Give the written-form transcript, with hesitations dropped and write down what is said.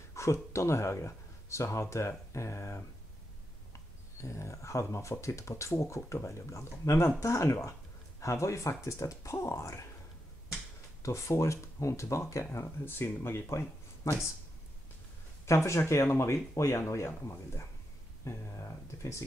17 och högre så hade man fått titta på två kort och välja bland dem. Men vänta här nu va. Här var ju faktiskt ett par. Då får hon tillbaka sin magipoäng. Nice. Kan försöka igen om man vill och igen och igen om man vill det. Det finns.